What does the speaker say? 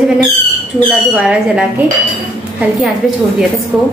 मैंने चूल्हा दोबारा जला के हल्की आंच पे छोड़ दिया था इसको।